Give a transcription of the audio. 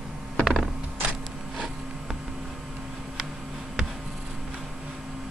(no speech)